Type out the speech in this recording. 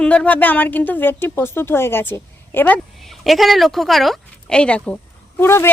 সুন্দরভাবে আমার কিন্তু বেডটি প্রস্তুত হয়ে গেছে। এবার এখানে লক্ষ্য করো, এই দেখো পুরো।